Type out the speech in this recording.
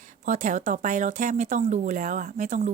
พอแถวต่อไปเราแทบไม่ต้องดูแล้วอ่ะไม่ต้องดู